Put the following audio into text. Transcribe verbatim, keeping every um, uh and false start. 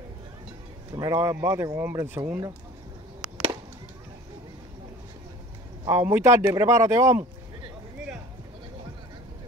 Primera vez bate con hombre en segunda. Ah, muy tarde, prepárate, vamos.